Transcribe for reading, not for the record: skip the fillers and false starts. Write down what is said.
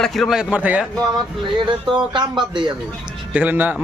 কিরকম লাগে তোমার থেকে? একদম আমার এটা তো কাম বাদ দিই আমি। দেখলেন না?